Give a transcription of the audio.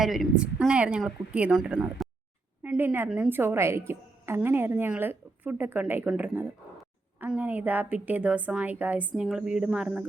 ഒരുമിച്ച് അങ്ങനെയായിരുന്നു ഞങ്ങൾ കുക്ക് ചെയ്തുകൊണ്ടിരുന്നത്. ഡിന്നറിനും ചോറായിരിക്കും. അങ്ങനെയായിരുന്നു ഞങ്ങൾ ഫുഡൊക്കെ ഉണ്ടാക്കിക്കൊണ്ടിരുന്നത്. അങ്ങനെ ഇതാ പിറ്റേ ദിവസമായി ഗായ്സ്. ഞങ്ങൾ വീട് മാറുന്ന.